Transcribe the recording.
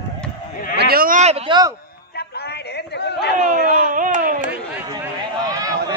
Bạch Dương ơi, Bạch Dương. Chấp lại 2 điểm thì.